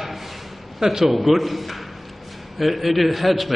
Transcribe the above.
That's all good. It has